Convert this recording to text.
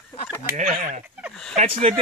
Yeah. Catch the